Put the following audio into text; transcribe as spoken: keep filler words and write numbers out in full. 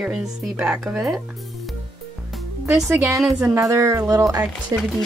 Here is the back of it. This again is another little activity